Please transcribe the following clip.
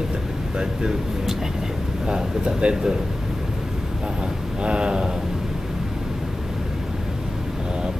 Title. Ha, letak title. Ha.